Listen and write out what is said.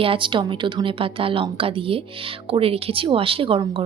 পেঁয়াজ, টমেটো, ধনেপাতা, লঙ্কা দিয়ে করে রেখেছি। ও আসলে গরম গরম।